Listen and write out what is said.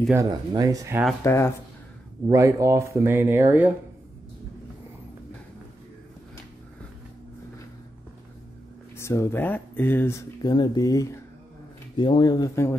You got a nice half bath right off the main area. So that is going to be the only other thing.